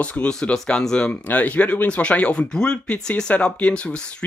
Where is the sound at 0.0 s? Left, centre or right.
Centre.